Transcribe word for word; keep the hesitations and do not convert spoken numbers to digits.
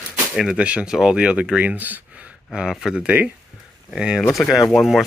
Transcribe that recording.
in addition to all the other greens uh, for the day. And it looks like I have one more.